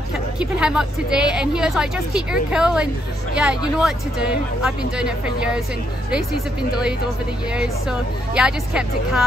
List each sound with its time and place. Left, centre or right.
0.4 s a woman's voice: centre